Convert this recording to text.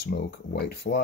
Smoke White Fly.